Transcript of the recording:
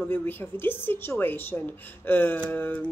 We have this situation.